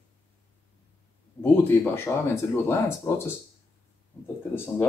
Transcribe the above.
Būtībā šāviens ir ļoti lēns process, un tad, kad esam